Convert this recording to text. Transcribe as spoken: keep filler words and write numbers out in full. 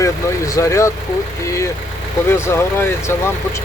Видно і зарядку, і коли загорається лампочка.